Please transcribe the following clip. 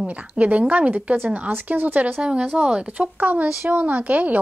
이게 냉감이 느껴지는 아스킨 소재를 사용해서 이렇게 촉감은 시원하게